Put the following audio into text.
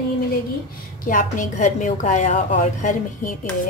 नहीं मिलेगी कि आपने घर में उगाया और घर में ही।